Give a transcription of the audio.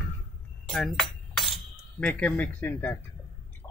and make a mix in that.